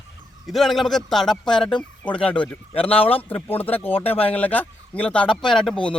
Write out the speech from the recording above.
ഇത് വേണമെങ്കിൽ നമുക്ക് തടപ്പയറായിട്ടും കൊടുക്കാനായിട്ട് പറ്റും. എറണാകുളം, തൃപ്പൂണിത്തുറ, കോട്ടയം ഭാഗങ്ങളിലൊക്കെ ഇങ്ങനെ തടപ്പയറായിട്ടും പോകുന്നുണ്ട്.